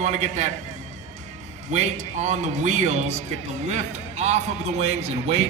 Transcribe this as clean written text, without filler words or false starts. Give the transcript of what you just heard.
Want to get that weight on the wheels, get the lift off of the wings and weight.